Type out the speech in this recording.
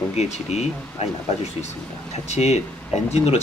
공기의 질이 많이 나빠질 수 있습니다. 자칫 엔진으로.